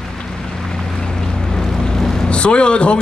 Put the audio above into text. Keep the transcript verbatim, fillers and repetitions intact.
所有的同。